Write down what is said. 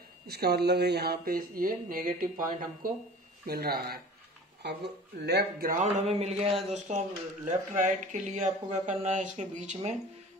इसका मतलब है यहाँ पे ये नेगेटिव पॉइंट हमको मिल रहा है। अब लेफ्ट ग्राउंड हमें मिल गया है दोस्तों। अब लेफ्ट राइट के लिए आपको क्या करना है, इसके बीच में।